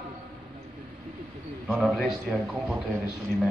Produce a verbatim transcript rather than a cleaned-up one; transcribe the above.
Non avresti alcun potere su di me.